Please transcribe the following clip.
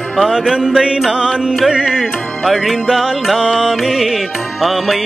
அகந்தை நான்கள் அழிந்தால் நாமே அமை.